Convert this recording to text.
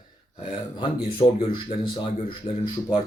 Hangi sol görüşlerin, sağ görüşlerin, şu parti